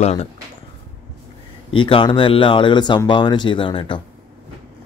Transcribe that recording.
ആണ്. ഈ കാണുന്ന എല്ലാ ആളുകളും സംഭാവന ചെയ്തതാണ് കേട്ടോ.